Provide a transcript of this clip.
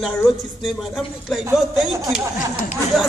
I wrote his name, and I'm like, Lord, thank you. Because